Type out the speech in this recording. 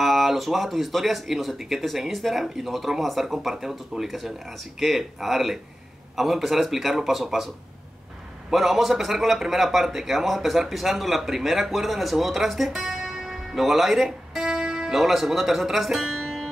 Lo subas a tus historias y nos etiquetes en Instagram y nosotros vamos a estar compartiendo tus publicaciones. Así que a darle. Vamos a empezar a explicarlo paso a paso. Bueno, vamos a empezar con la primera parte, que vamos a empezar pisando la primera cuerda en el segundo traste, luego al aire, luego la segunda, tercer traste.